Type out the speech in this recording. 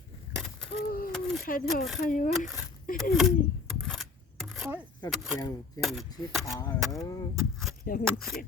Ntshai dhau qhov yuav. Tseem tshib qhov.